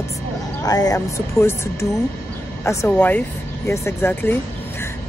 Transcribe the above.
I am supposed to do as a wife. Yes, exactly.